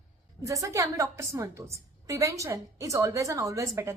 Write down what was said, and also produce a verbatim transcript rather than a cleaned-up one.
जसं की आम्ही doctors म्हणतोच, prevention is always and always better.